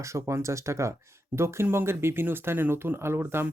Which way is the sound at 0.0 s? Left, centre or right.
Right.